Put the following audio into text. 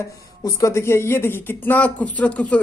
उसका देखिए, ये देखिए कितना खूबसूरत खूबसूरत।